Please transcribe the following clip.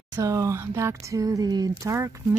So back to the dark.